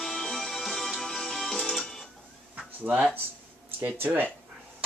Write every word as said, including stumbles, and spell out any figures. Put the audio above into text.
So let's get to it.